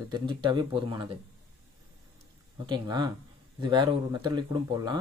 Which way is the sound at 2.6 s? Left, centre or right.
Centre.